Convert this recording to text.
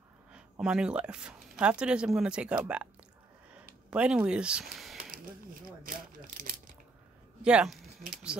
On my new life. After this, I'm going to take a bath. But anyways, yeah.